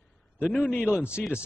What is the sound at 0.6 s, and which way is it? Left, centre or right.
Speech, left.